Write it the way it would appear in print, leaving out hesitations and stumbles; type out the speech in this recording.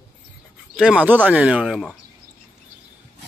这马多大年龄了？这个马？